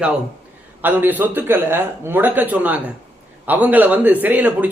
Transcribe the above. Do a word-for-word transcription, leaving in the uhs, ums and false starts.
அதனுடைய சொத்துக்களை முடக்க சொன்னாங்க. அவங்கள வந்து சிறையில பிடிச்சி.